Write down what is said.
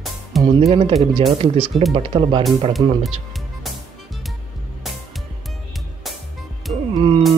ముందుగానే తగిన జాగ్రత్తలు తీసుకుంటే బట్టతల బారిన పడకుండా ఉండొచ్చు.